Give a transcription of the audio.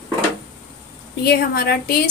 ये हमारा